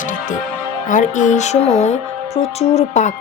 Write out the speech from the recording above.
আর এই সময় প্রচুর।